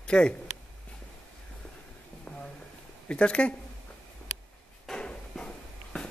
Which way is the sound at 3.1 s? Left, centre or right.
Left.